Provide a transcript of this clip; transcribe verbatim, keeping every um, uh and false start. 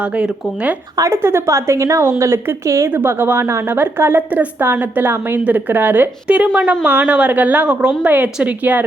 இருக்குங்க. அடுத்தது பார்த்தீங்கன்னா உங்களுக்கு கேது பகவானானவர் களத்திர ஸ்தானத்தில் அமைந்திருக்கிறாரு. திருமணம் ஆனவர்கள்லாம் ரொம்ப எச்சரிக்கையா.